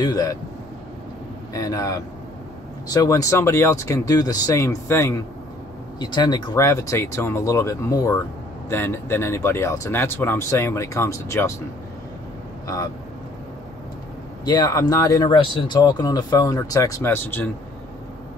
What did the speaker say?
Do that. And so when somebody else can do the same thing, you tend to gravitate to them a little bit more than anybody else. And that's what I'm saying when it comes to Justin. Yeah, I'm not interested in talking on the phone or text messaging.